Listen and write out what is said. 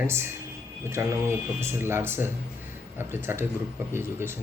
Friends, मित्रांनो, मी professor लाड sir, आपले Chate group of education.